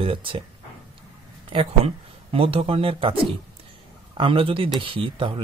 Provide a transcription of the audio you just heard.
যাচ্ছে। এখন মধ্যকর্ণের কাজ কি আমরা যদি দেখি, তাহলে।